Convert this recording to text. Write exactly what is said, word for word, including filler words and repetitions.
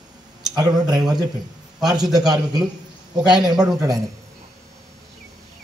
అక్కడ ఉన్న డ్రైవర్ చెప్పిండు, పారిశుద్ధ కార్మికులు ఒక ఆయన ఎంబడి ఉంటాడు ఆయన.